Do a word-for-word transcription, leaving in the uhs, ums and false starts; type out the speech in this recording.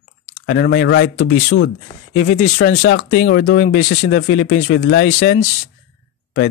Ano naman yung right to be sued? If it is transacting or doing business in the Philippines with license,